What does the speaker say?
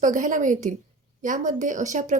बघायला मिळतील. यामध्ये अशा.